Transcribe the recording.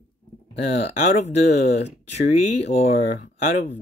Out of the tree or out of